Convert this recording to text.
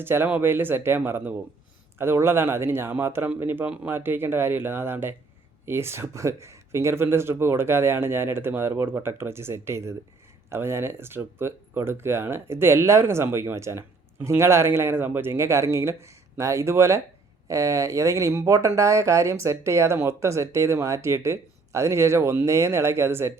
ചില മൊബൈലിൽ സെറ്റ് ചെയ്യാൻ മറന്നു പോകും, അത് ഉള്ളതാണ്. അതിന് ഞാൻ മാത്രം ഇനിയിപ്പം മാറ്റി വയ്ക്കേണ്ട കാര്യമില്ല. അതാണ്ടേ ഈ strip, finger print strip കൊടുക്കാതെയാണ് ഞാനെടുത്ത് mother board protector വെച്ച് സെറ്റ് ചെയ്തത്. അപ്പോൾ ഞാൻ സ്ട്രിപ്പ് കൊടുക്കുകയാണ്. ഇത് എല്ലാവർക്കും സംഭവിക്കും മച്ചാനെ. നിങ്ങളാരെങ്കിലും അങ്ങനെ സംഭവിച്ചു, നിങ്ങൾക്ക് ആരെങ്കിലും ഇതുപോലെ ഏതെങ്കിലും ഇമ്പോർട്ടന്റായ കാര്യം സെറ്റ് ചെയ്യാതെ മൊത്തം സെറ്റ് ചെയ്ത് മാറ്റിയിട്ട് അതിനുശേഷം ഒന്നേന്ന് ഇളക്കി അത് സെറ്റ്.